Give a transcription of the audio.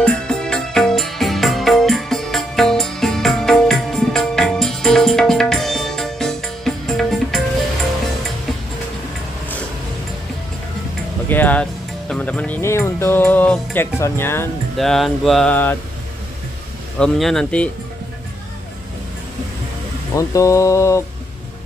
Oke ya teman-teman, ini untuk cek soundnya dan buat homenya nanti untuk.